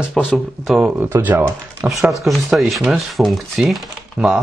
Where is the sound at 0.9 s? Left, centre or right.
Right.